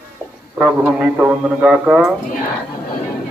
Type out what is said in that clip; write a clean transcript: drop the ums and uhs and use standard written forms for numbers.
ప్రభు మీతో ఉందును గాక.